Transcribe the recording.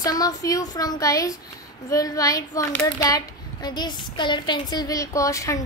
Some of you from guys will might wonder that this color pencil will cost.